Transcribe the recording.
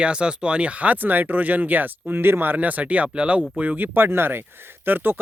Gas असतो आणि हाच नायट्रोजन गॅस उंदीर मारण्यासाठी आपल्याला उपयोगी पडणार आहे. तर तो.